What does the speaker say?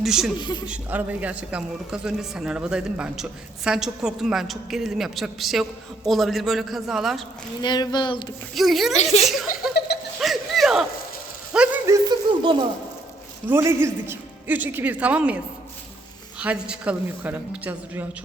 Düşün. Düşün. Arabayı gerçekten vurduk. Az önce sen arabadaydın, sen çok korktun, ben çok gerildim. Yapacak bir şey yok. Olabilir böyle kazalar. Yeni araba aldık. Ya yürü git. Rüya. Hadi destek ol bana. Role girdik. 3, 2, 1, tamam mıyız? Hadi çıkalım yukarı. Yapacağız Rüya çok.